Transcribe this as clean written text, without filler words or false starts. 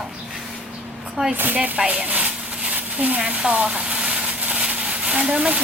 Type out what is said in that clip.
ค่อยสิได้ไปเฮ็ดงานต่อค่ะ มาเด้อมา